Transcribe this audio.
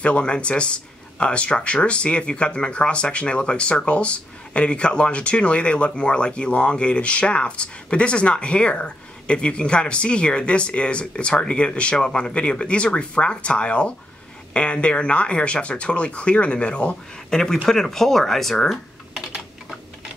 Filamentous structures. See, if you cut them in cross-section, they look like circles. And if you cut longitudinally, they look more like elongated shafts. But this is not hair. If you can kind of see here, this is, it's hard to get it to show up on a video, but these are refractile, and they are not hair shafts. They're totally clear in the middle. And if we put in a polarizer,